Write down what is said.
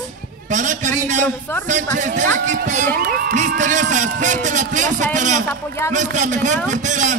Para Karina Sánchez del equipo Misteriosas. Fuerte el aplauso para nuestra mejor portera.